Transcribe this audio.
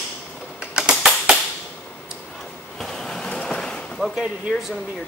Located here is going to be your